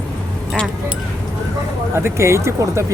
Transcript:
അത് കയറ്റി കൊടുത്ത.